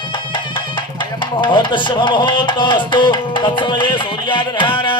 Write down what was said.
ముహూర్త శుభ ముహూర్తోస్తు. తత్సమయే సూర్యాది.